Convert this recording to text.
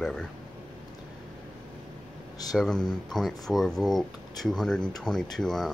Whatever. 7.4 volt, 222